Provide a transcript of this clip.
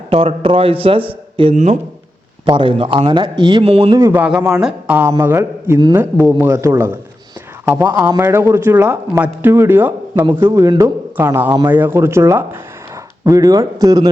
ടോർട്ടോയ്സസ് എന്നും പറയുന്നു. അങ്ങനെ ഈ മൂന്ന് വിഭാഗമാണ് ആമകൾ ഇന്ന് ഭൂമുഖത്തുള്ളത്. അപ്പോൾ ആമയുടെ കുറിച്ചുള്ള മറ്റു വീഡിയോ നമുക്ക് വീണ്ടും കാണാം. ആമയെക്കുറിച്ചുള്ള വീഡിയോ തീർന്നു.